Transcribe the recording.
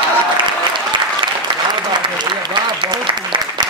क्या बात है भैया, वाह, बहुत सुंदर।